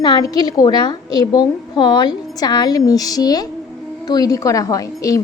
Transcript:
নারকেল কোড়া এবং ফল চাল মিশিয়ে তৈরি করা হয় এই।